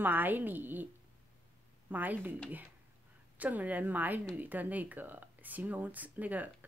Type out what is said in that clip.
买履，买履，郑人买履的那个形容词，那个。